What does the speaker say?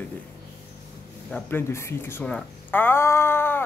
Il y a plein de filles qui sont là. Ah!